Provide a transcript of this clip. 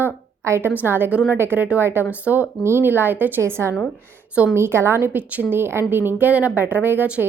Items, నా దగ్గర ఉన్న డెకరేటివ్ ఐటమ్స్తో నేను ఇలా అయితే చేశాను. సో మీకు ఎలా అనిపించింది అండ్ దీన్ని ఇంకేదైనా బెటర్ వేగా.